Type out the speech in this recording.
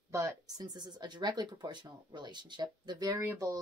But since this is a directly proportional relationship, the variable